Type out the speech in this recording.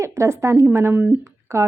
ప్రస్తుతానికి మనం.